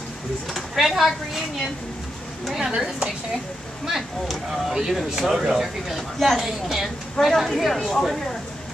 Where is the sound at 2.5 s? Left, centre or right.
Centre.